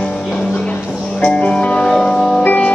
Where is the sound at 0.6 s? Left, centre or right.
Centre.